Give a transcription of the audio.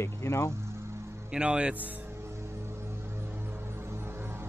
You know, it's.